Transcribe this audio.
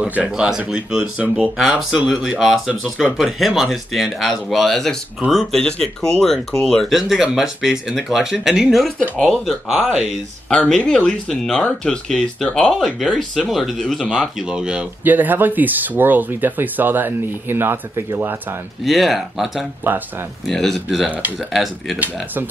Okay, classic Leaf Village symbol. Absolutely awesome. So let's go ahead and put him on his stand as well. As a group, they just get cooler and cooler. Doesn't take up much space in the collection. And you notice that all of their eyes are, maybe at least in Naruto's case, they're all like very similar to the Uzumaki logo. Yeah, they have like these swirls. We definitely saw that in the Hinata figure last time. Yeah. Last time? Last time. Yeah, there's a S at the end of that.